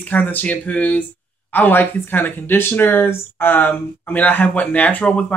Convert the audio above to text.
Kinds of shampoos. I like these kind of conditioners. I mean, I have went natural with my